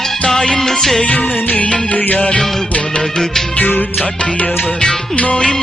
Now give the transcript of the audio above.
தாயின்னு சேயின்னு நீ இங்கு யாருன்னு உலகுக்கு காட்டியவ. நோயின்னு.